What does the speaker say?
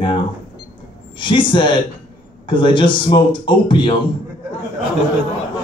Now? She said, because I just smoked opium.